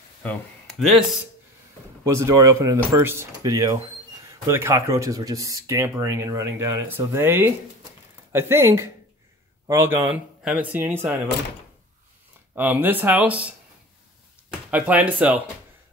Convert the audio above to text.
So this was the door I opened in the first video where the cockroaches were just scampering and running down it. So they, I think, are all gone. Haven't seen any sign of them. This house, I plan to sell.